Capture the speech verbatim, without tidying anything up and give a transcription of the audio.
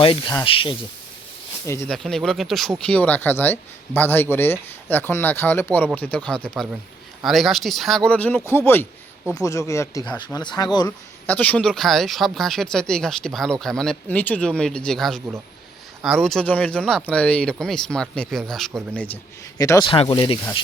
White ঘাস, এই যে এই যে দেখেন, এগুলো কিন্তু শুকিয়েও রাখা যায় বাধাই করে, এখন না খাওয়ালে পরবর্তীতেও খাওয়াতে পারবেন। আর এই ঘাসটি ছাগলের জন্য খুবই উপযোগী একটি ঘাস, মানে ছাগল এত সুন্দর খায়, সব ঘাসের চাইতে এই ঘাসটি ভালো খায়, মানে নিচু জমির যে ঘাসগুলো। আর উঁচু জমির জন্য আপনারা এইরকমই স্মার্ট নেপিয়ার ঘাস করবেন। এই যে এটাও ছাগলেরই ঘাস।